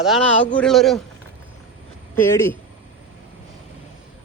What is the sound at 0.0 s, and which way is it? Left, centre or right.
A man's voice, centre.